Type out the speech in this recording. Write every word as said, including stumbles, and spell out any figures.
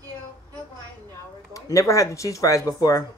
Never had the cheese fries before.